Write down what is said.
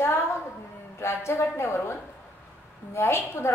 राज्यघटनेवरून न्यायिक.